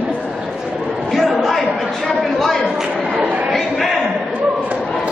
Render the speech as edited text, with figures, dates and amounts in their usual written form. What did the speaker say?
Get a life, a champion life. Amen.